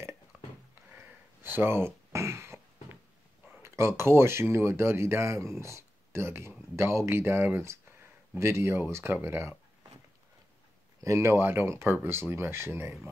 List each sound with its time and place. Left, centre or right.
0.3 s a sound: right
1.4 s speech: right
3.6 s speech: right
11.0 s speech: right